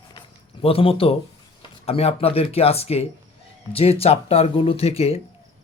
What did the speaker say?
প্রথমত আমি আপনাদেরকে আজকে যে চ্যাপ্টারগুলো থেকে